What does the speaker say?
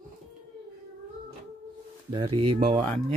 Dari bawaannya.